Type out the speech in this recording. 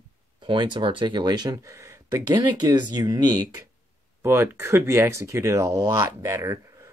points of articulation. The gimmick is unique, but could be executed a lot better.